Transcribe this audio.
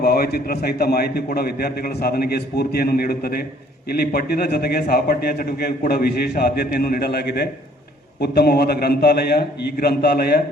ಭಾವಚಿತ್ರ ಸಹಿತ ಮಾಹಿತಿ ಕೂಡ ವಿದ್ಯಾರ್ಥಿಗಳ ಸಾಧನೆಗೆ ಸ್ಫೂರ್ತಿಯನ್ನು ನೀಡುತ್ತದೆ. ಇಲ್ಲಿ ಪಠ್ಯದ ಜೊತೆಗೆ ಸಹಪಠ್ಯ ಚಟುವಟಿಕೆಗೂ ಕೂಡ ವಿಶೇಷ ಆದ್ಯತೆಯನ್ನು ನೀಡಲಾಗಿದೆ. ಉತ್ತಮವಾದ ಗ್ರಂಥಾಲಯ, ಈ ಗ್ರಂಥಾಲಯ.